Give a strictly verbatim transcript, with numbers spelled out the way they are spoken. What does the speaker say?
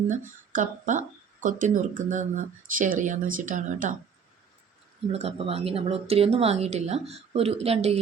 ഇന്ന് കപ്പ കൊത്തി നുറുക്കുന്നതെന്ന് ഷെയർ ചെയ്യാമെന്ന് വെച്ചിട്ടാണ് കേട്ടോ. നമ്മൾ കപ്പ വാങ്ങി, നമ്മൾ ഒത്തിരിയൊന്നും വാങ്ങിയിട്ടില്ല, ഒരു രണ്ട്.